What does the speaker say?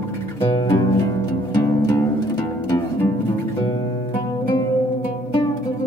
(no speech)